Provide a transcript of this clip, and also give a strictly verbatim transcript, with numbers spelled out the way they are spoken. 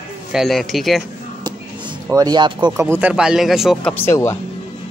चलें ठीक है। और ये आपको कबूतर पालने का शौक़ कब से हुआ?